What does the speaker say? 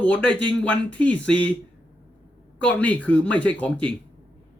โหวตได้จริงวันที่ 4 ก็นี่คือไม่ใช่ของจริง